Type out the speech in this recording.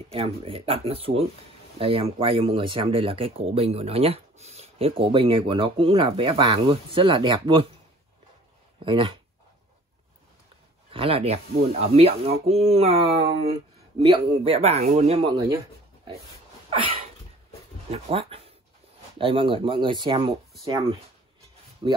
Em để đặt nó xuống. Đây em quay cho mọi người xem, đây là cái cổ bình của nó nhé. Cái cổ bình này của nó cũng là vẽ vàng luôn, rất là đẹp luôn. Đây này, khá là đẹp luôn. Ở miệng nó cũng miệng vẽ vàng luôn nhé mọi người nhé. Đấy. Nặng quá. Đây mọi người xem miệng.